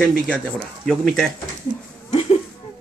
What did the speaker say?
天引き当て、ほら、よく見て。